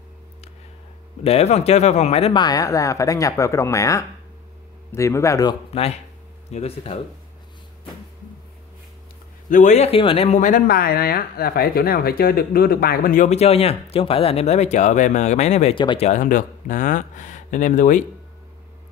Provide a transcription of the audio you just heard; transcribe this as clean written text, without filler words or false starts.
Để phần chơi vào phần máy đánh bài á, là phải đăng nhập vào cái đoạn mã thì mới vào được. Đây, như tôi sẽ thử. Lưu ý khi mà anh em mua máy đánh bài này á, là phải chỗ nào phải chơi được, đưa được bài của mình vô mới chơi nha, chứ không phải là anh em lấy bài chợ về mà cái máy này về chơi bài chợ không được. Đó, nên em lưu ý.